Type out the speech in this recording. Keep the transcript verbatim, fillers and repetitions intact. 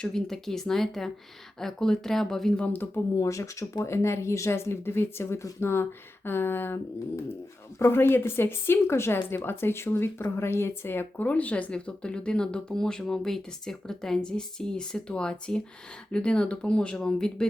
Він такий, знаєте, е, коли треба, він вам допоможе. Якщо по енергії жезлів дивитися, ви тут на, е, програєтеся як сімка жезлів, а цей чоловік програється як король жезлів, тобто людина допоможе вам вийти з цих претензій, з цієї ситуації, людина допоможе вам відбити.